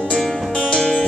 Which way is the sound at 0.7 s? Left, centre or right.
Centre.